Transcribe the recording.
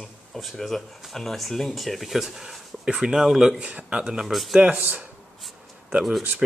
Obviously there's a nice link here, because if we now look at the number of deaths that were experienced.